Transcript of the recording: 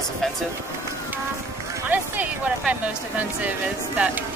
Offensive? Honestly, what I find most offensive is that